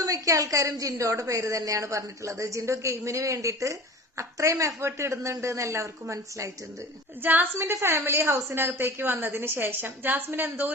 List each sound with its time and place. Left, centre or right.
0.0 s a woman's voice: right
7.2 s a woman's voice: right